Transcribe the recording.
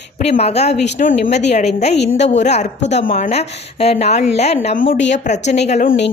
இப்படி மகாவிஷ்ணு நிம்மதி அடைந்த இந்த ஒரு அற்புதமான நாளில் நம்முடைய பிரச்சனைகளும்.